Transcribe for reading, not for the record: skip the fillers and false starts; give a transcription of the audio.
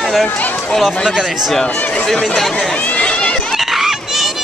You know, all off. Look at this. Yeah. Zoom in down here.